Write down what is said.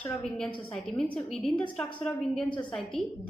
Of Indian society means within the structure of Indian society,